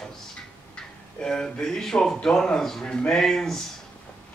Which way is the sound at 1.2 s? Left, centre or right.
Centre.